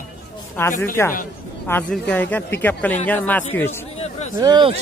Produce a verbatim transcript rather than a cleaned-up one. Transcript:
Azilka. Azilka ekan, pikap qilingan Moskvich. Yo'q.